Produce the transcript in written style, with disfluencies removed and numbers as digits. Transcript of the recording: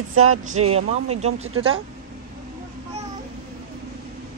За джемом. Идемте туда.